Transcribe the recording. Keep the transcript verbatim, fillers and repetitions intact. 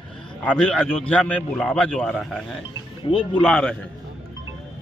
अभी अयोध्या में बुलावा जो आ रहा है वो बुला रहे हैं।